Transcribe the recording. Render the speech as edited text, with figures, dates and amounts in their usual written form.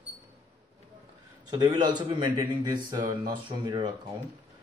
So they will also be maintaining this Nostro Mirror account.